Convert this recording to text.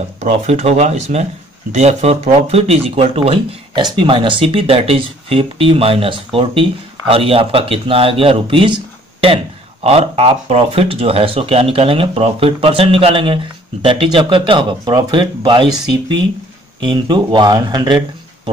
Profit होगा इसमें। Therefore profit is equal to वही SP minus CP, that is 50 minus 40, और ये आपका कितना आ गया रुपीज 10। और आप प्रॉफिट जो है सो क्या निकालेंगे, प्रॉफिट परसेंट निकालेंगे, that is आपका क्या होगा, profit by CP into 100।